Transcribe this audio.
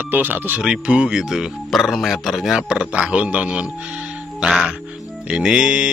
atau 1000 gitu per meternya per tahun teman-teman. Nah, ini